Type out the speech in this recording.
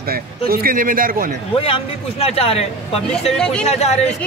है तो उसके जिम्मेदार कौन है? वही हम भी पूछना चाह रहे हैं, पब्लिक से भी पूछना चाह रहे हैं।